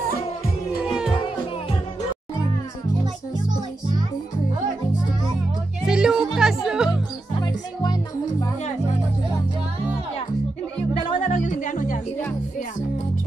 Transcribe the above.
Si Lucas, oh. Yeah. Hindi, yung dalawa na lang yung hindi ano dyan. Yeah.